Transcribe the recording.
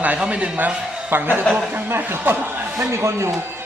ไหนเขาไม่ดึงแล้ว ฝั่งนี้จะท่วมช่างแม่งไม่มีคนอยู่